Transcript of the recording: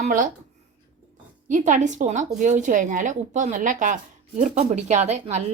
നമ്മൾ ഈ തടി സ്പൂണ് ഉപയോഗിച്ച് കഴിഞ്ഞാൽ ഉപ്പ് നല്ല ഈർപ്പം പിടിക്കാതെ നല്ല.